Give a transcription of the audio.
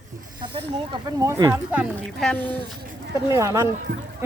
ถ้าเป็นหมูก็เป็นหมูสามชั้นนี่แผ่นเป็นเนื้อมัน